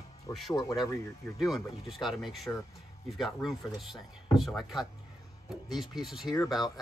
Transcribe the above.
or short, whatever you're doing, but you just got to make sure you've got room for this thing. So I cut these pieces here about